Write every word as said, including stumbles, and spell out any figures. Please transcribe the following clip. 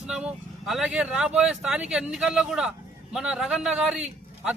అలాగే రాబోయే స్థానిక ఎన్నికల్లో కూడా మన రగన్న గారి.